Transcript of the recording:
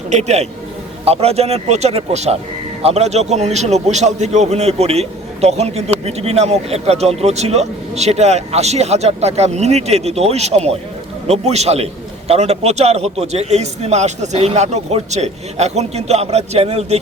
এটাই আপনারা জানেন প্রচারের প্রসার। আমরা যখন 1990 সাল থেকে অভিনয় করি তখন কিন্তু বিটিভি নামক একটা যন্ত্র ছিল, সেটা 80,000 টাকা মিনিটে দিত ওই সময় 90 সালে। কারণ এটা প্রচার হতো যে এই সিনেমা আসতেছে, এই নাটক হচ্ছে। এখন কিন্তু আমরা চ্যানেল দেখি।